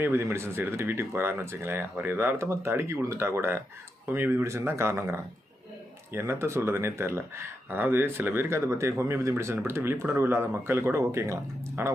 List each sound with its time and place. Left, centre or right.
0.0 s speech: right
2.4 s speech: right
4.4 s speech: right